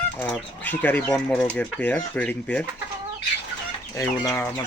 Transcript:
শিকারি বনমোরগের pair, breeding pair. এগুলা আমার।